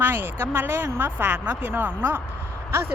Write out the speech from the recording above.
ไม้กับแมลงมาฝากเนาะพี่น้องเนาะ เอาสิ